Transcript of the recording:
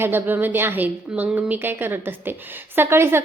ह्या डब्यामध्ये आहेत. मग मी काय करत असते, सकाळी सकाळी.